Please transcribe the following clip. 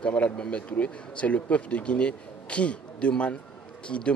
Camarade Mehmet Touré, c'est le peuple de Guinée qui demande.